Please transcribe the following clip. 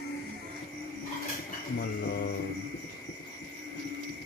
మళ్ళా.